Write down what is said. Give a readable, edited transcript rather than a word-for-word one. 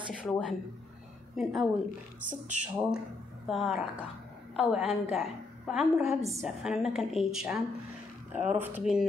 في الوهم من أول 6 شهور بركة او عام كاع، وعمرها بزاف. أنا ما كنأيدش عام، عرفت بان.